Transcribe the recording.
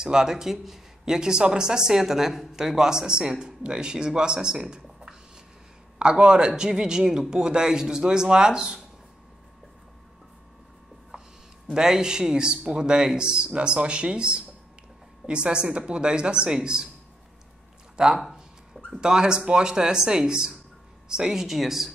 Esse lado aqui. E aqui sobra 60, né? Então, igual a 60. 10x igual a 60. Agora, dividindo por 10 dos dois lados, 10x por 10 dá só x, e 60 por 10 dá 6. Tá? Então, a resposta é 6. 6 dias.